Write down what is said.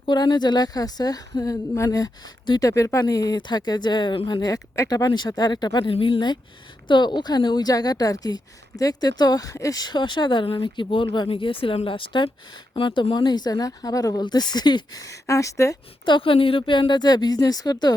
কোরআনে যে লেখা আছে, মানে দুই টাইপের পানি থাকে, যে মানে একটা পানির সাথে আরেকটা পানির মিল নাই। তো ওখানে ওই জায়গাটা আর কি দেখতে তো অসাধারণ, আমি কি বলবো। আমি গিয়েছিলাম লাস্ট টাইম, আমার তো মনেই চায় না, আবারও বলতেছি আসতে। তখন ইউরোপিয়ানরা যে বিজনেস করতো।